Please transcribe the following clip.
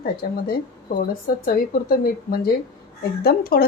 त्याच्यामध्ये थोडंसं चवीपुरतं मीठ, म्हणजे एकदम थोडं.